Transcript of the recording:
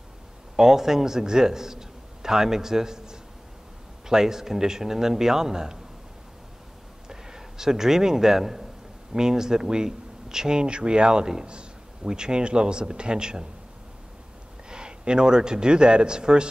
All things exist. Time exists, place, condition, and then beyond that. So dreaming then means that we change realities, we change levels of attention. In order to do that, it's first